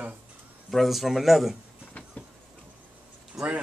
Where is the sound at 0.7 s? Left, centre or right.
Centre.